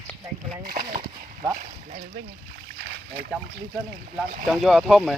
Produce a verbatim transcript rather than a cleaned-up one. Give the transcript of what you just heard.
កន្លែងនេះ បាទ កន្លែងវិញ ចាំនេះសិនឡើង ចង់យកអាធំហ៎?